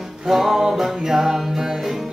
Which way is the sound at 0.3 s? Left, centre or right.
Centre.